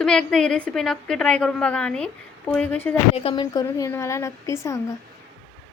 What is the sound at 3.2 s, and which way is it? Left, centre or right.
A woman's voice, centre.